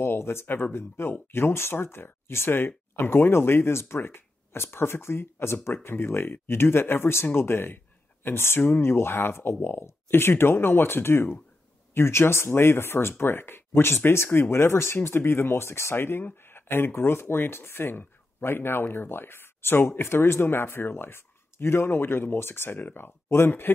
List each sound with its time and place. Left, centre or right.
0.0 s speech: left